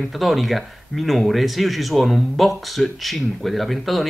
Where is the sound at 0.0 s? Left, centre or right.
Centre.